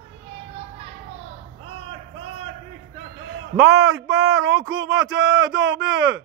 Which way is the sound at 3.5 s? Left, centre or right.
Right.